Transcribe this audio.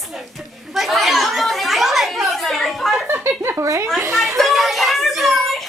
I know, right?